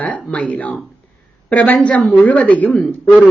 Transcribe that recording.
மயிலாம். பிரபஞ்சம் முழுவதையும் ஒரு